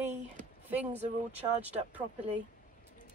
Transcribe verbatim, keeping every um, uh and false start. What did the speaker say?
Things are all charged up properly.